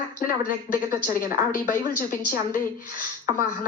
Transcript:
నేను ఆవిడ దగ్గరికి వచ్చి అడిగాను. ఆవిడ ఈ బైబిల్ చూపించి అంది, అమ్మా.